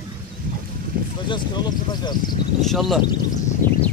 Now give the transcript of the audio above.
Tutacağız, krallık tutacağız. İnşallah.